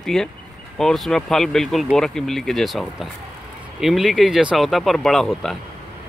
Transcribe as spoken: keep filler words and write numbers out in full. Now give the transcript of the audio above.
है और उसमें फल बिल्कुल गोरख इमली के जैसा होता है, इमली के ही जैसा होता है पर बड़ा होता है।